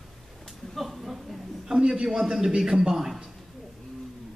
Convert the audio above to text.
How many of you want them to be combined?